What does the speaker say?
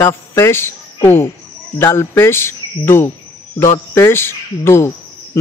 Calf পেশ কু, দাল পেশ দু, দত পেশ দু।